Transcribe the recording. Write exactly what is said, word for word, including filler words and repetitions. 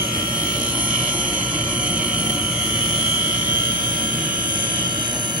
(no speech)